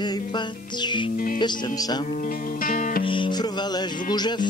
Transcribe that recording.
I patrz, jestem sam. Fruwałeś w górze.